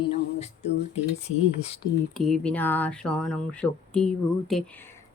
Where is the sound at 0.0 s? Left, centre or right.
Centre.